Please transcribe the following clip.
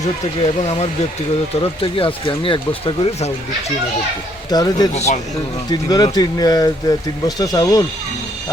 থেকে এবং আমার ব্যক্তিগত তরফ থেকে আজকে আমি এক বস্তা করে চাউল দিচ্ছি ওনাদেরকে। তাহলে যে তিন ঘরে তিন বস্তা চাউল।